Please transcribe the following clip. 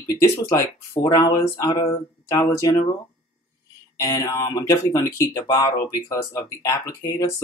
This was like $4 out of Dollar General. And I'm definitely going to keep the bottle because of the applicator.